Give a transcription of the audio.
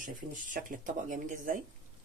شايفين شكل الطبق جميل إزاي.